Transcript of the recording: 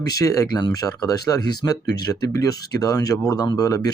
Bir şey eklenmiş arkadaşlar. Hizmet ücreti. Biliyorsunuz ki daha önce buradan böyle bir